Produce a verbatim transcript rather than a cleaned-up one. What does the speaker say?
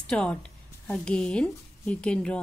Dot. Again you can draw.